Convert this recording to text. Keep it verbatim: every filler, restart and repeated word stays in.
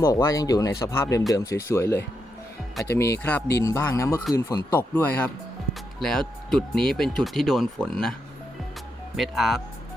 บอกว่ายังอยู่ในสภาพเดิมๆสวยๆเลย อาจจะมีคราบดินบ้างนะ เมื่อคืนฝนตกด้วยครับ แล้วจุดนี้เป็นจุดที่โดนฝนนะ เม็ดอาร์ค